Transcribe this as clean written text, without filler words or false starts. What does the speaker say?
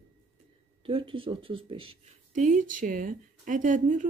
435. Deyir ki, ədədini